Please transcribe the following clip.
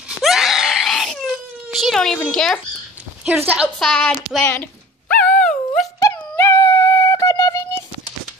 She don't even care. Here's the outside land.